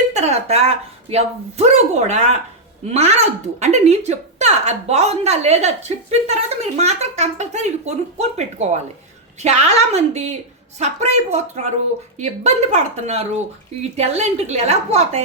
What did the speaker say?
తర్వాత ఎవ్వరూ కూడా మానొద్దు. అంటే నేను చెప్తా అది బాగుందా లేదా చెప్పిన తర్వాత మీరు మాత్రం కంపల్సరీ ఇవి కొనుక్కొని పెట్టుకోవాలి. చాలామంది సఫర్ అయిపోతున్నారు, ఇబ్బంది పడుతున్నారు. ఈ తెల్ల ఎంట్రుకలు ఎలా పోతాయి?